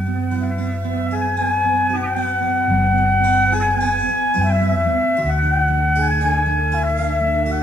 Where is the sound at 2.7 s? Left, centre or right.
Left.